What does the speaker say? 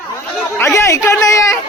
अगे इकड नाही आहे.